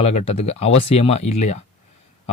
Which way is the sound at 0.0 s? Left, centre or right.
Centre.